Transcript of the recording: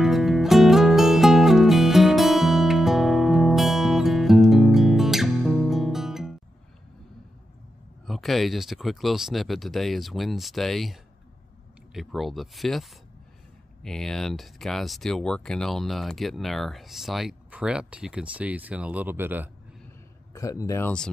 Okay, just a quick little snippet. Today is Wednesday, April the 5th, and the guy's still working on getting our site prepped. You can see he's got a little bit of cutting down some